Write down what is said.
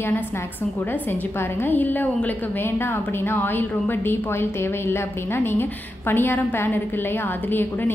ஸ்நாக்ஸும் கூட செஞ்சு பாருங்கள். இல்லை உங்களுக்கு வேண்டாம் அப்படின்னா, ஆயில் ரொம்ப டீப் ஆயில் தேவையில்லை அப்படின்னா நீங்கள் பணியாரம் பேன் இருக்கு இல்லையா, அதுலேயே கூட.